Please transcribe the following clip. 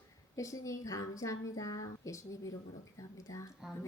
예수님 감사합니다. 예수님 이름으로 기도합니다. 아멘.